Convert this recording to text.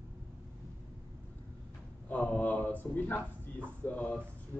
So we have these